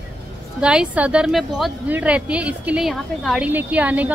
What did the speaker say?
Guys सदर में बहुत भीड़ रहती है, इसके लिए यहाँ पे गाड़ी लेके आने का।